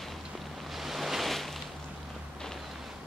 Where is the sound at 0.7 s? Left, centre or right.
Centre.